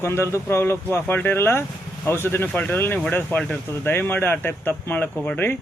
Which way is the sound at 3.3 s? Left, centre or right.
Centre.